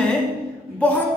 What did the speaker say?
बहुत।